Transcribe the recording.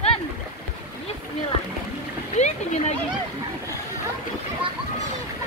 Bismillah. Ih, dingin lagi.